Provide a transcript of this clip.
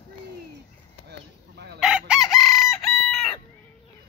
Oh ja, dit is voor mij alleen. Maar.